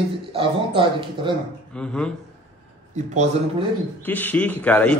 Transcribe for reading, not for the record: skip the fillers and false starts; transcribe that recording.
À vontade aqui, tá vendo? Uhum. E posa no puleirinho. Que chique, cara. E